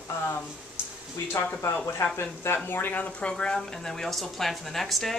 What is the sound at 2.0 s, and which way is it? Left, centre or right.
Speech, left.